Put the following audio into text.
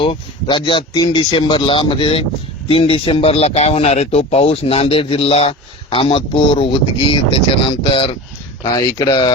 राज्यात 3 डिसेंबरला, म्हणजे 3 डिसेंबरला काय होणार आहे, तो पाऊस नांदेड जिल्हा, अहमदपूर, उदगीर, त्याच्यानंतर इकडं.